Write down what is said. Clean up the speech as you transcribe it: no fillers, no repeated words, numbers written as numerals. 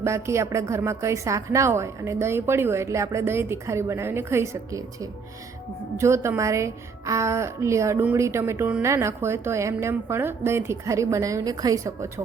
બાકી આપણે ઘરમાં કંઈ શાક ના હોય અને દહીં પડ્યું હોય એટલે આપણે દહીં તિખારી બનાવીને ખાઈ શકીએ છીએ. જો તમારે આ ડુંગળી ટમેટું ના નાખવું હોય તો એમને એમ પણ દહીં તિખારી બનાવીને ખાઈ શકો છો.